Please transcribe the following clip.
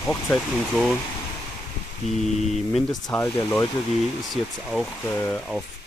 Hochzeiten und so. Die Mindestzahl der Leute, die ist jetzt auch auf